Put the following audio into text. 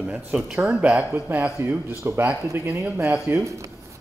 So turn back with Matthew. Just go back to the beginning of Matthew.